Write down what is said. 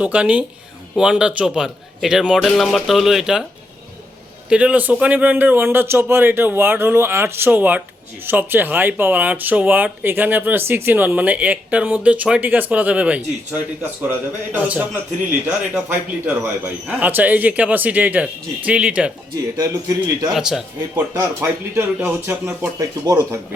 সোকানি wonder chopper, এটার model নাম্বারটা হলো এটা। তো এটা হলো সোকানি ব্র্যান্ডের ওয়ান্ডার চপার। এটা ওয়াট হলো 800 ওয়াট, সবচেয়ে high power 800 watt. এখানে আপনার 6 in 1, মানে একটার মধ্যে 6টি কাজ করা যাবে ভাই। জি, 6টি কাজ করা যাবে। এটা হচ্ছে আপনার 3 লিটার, এটা 5 লিটার হয় ভাই। হ্যাঁ। আচ্ছা, এই যে ক্যাপাসিটি এটার 3 লিটার। জি, এটা হলো 3 লিটার। আচ্ছা। এই পটটা আর 5 লিটার, ওটা হচ্ছে আপনার পটটা একটু বড় থাকবে।